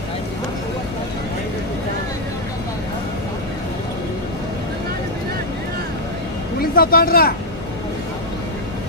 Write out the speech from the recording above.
Police వస్తాడ్రా.